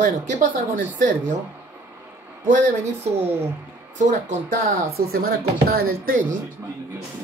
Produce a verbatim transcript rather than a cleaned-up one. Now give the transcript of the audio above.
Bueno, ¿qué pasa con el serbio? Puede venir su, su horas contadas, sus semanas contadas en el tenis.